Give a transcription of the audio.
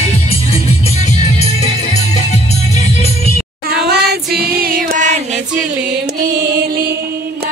ᱱᱟᱣᱟ ᱡᱤᱣᱟᱱ ᱡᱷᱤᱞᱤᱢᱤᱞᱤ᱾